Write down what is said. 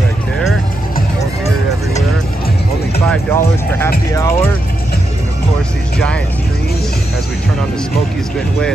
Right there, more beer everywhere. Only $5 for happy hour. And of course, these giant screens as we turn on the Smokies Bentway.